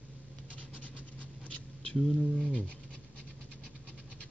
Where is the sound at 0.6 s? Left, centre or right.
Left.